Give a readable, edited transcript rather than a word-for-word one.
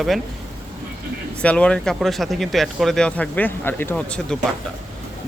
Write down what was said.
পাবেন। সালোয়ারের কাপড়ের সাথে কিন্তু অ্যাড করে দেওয়া থাকবে। আর এটা হচ্ছে দোপাট্টা।